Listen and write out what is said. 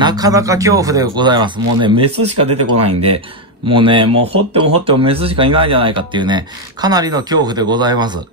なかなか恐怖でございます。もうね、メスしか出てこないんで、もうね、もう掘っても掘ってもメスしかいないんじゃないかっていうね、かなりの恐怖でございます。